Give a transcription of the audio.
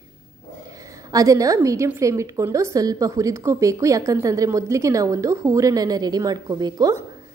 ಅದನ್ನು medium flame ಇಟ್ಕೊಂಡು ಸ್ವಲ್ಪ ಹುರಿದ್ಕೋಬೇಕು. ಯಾಕಂತಂದರೆ ಮೊದಲಿಗೆ ನಾವೊಂದು ಹೂರಣನ ರೆಡಿ ಮಾಡ್ಕೋಬೇಕು.